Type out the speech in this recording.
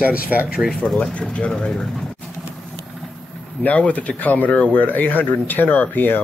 Satisfactory for an electric generator. Now with the tachometer, we're at 810 RPM.